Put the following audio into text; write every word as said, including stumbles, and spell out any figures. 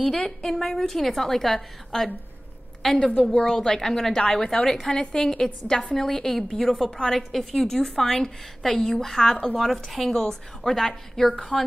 It in my routine. It's not like a, a end of the world, like I'm gonna die without it kind of thing. It's definitely a beautiful product. If you do find that you have a lot of tangles or that you're constantly